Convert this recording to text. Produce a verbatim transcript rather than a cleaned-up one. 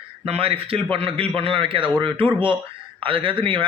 இந்த மாதிரி சில் பண்ணணும், கில் பண்ணலாம் வைக்காத. ஒரு டூர் போ, அதுக்கடுத்து நீ.